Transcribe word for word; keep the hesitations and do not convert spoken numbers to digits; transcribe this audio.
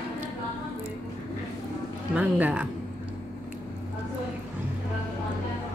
Mangga.